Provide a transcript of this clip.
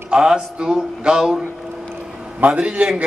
Ahaztu gaur Madrilen.